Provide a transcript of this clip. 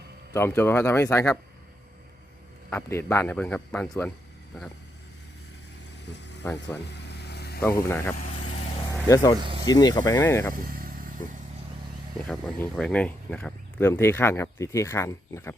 จอมโจรพระธรรมให้สารครับ อัปเดตบ้านให้เบิ่งครับ บ้านสวนนะครับ บ้านสวน ต้องคุณนาครับ เดี๋ยวเรากินนี่เข้าไปข้างในนะครับ นี่ครับเอาหินเข้าไปข้างในนะครับ เริ่มเทข้านครับตีเทข้านนะครับ